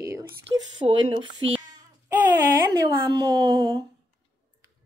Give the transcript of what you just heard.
Deus, que foi, meu filho? É, meu amor.